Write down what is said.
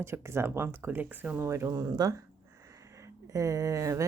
Çok güzel bant koleksiyonu var onun da. Ve